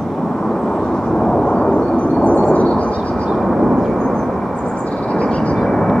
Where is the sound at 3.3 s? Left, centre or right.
Centre.